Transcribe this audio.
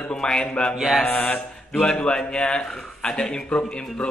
Bermain banget. Yes. Dua-duanya ada improve.